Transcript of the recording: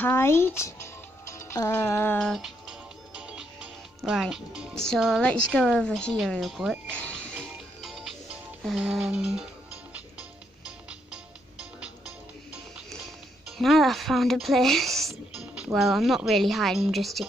Hide. Right, so let's go over here real quick. Now that I've found a place, well, I'm not really hiding, just to